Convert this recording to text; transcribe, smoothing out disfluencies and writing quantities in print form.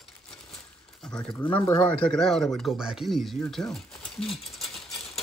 If I could remember how I took it out, it would go back in easier too.